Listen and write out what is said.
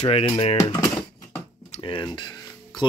Right in there and close.